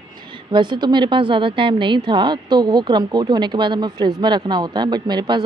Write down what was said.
वैसे तो मेरे पास ज़्यादा टाइम नहीं था, तो वो क्रम कोट होने के बाद हमें फ्रिज में रखना होता है, बट मेरे पास।